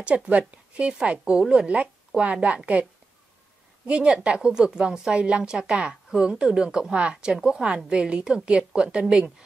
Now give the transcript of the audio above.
Chật vật khi phải cố luồn lách qua đoạn kẹt. Ghi nhận tại khu vực vòng xoay Lăng Cha Cả, hướng từ đường Cộng Hòa, Trần Quốc Hoàn về Lý Thường Kiệt, quận Tân Bình.